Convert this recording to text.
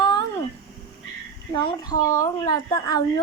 อง น้องท้องเราต้องเอา